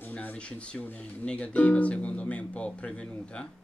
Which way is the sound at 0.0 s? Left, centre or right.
Left.